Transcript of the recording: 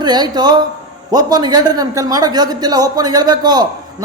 ಆಯಿತು, ಓಪನ್ ಹೇಳ್ರಿ, ನಮ್ಮ ಕೈಲಿ ಮಾಡೋಕೆ ಯೋಗ್ಯತಿಲ್ಲ, ಓಪನ್ ಹೇಳ್ಬೇಕು.